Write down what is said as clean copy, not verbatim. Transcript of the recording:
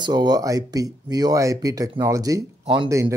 Over IP, VoIP technology on the internet.